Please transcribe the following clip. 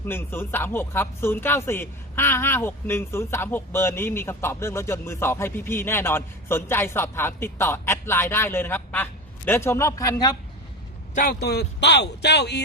1036 ครับ 094 556 1036 เบอร์นี้มีคำตอบเรื่องรถยนต์มือสองให้พี่ๆแน่นอน สนใจสอบถามติดต่อ add ไลน์ได้เลยนะครับไปเดินชมรอบคันครับ เจ้าตัวเต้าเจ้าอี